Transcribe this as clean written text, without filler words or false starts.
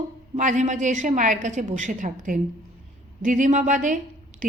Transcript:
মাঝে মাঝে এসে মায়ের কাছে বসে থাকতেন। দিদিমা বাদে।